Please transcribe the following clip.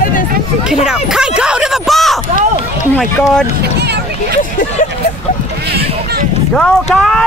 Get it out. Kai, go to the ball! Oh my God. Go, Kai!